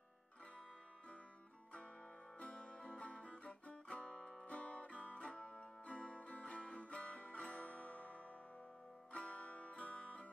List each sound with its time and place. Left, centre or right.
2.3 s music: left
5.2 s music: left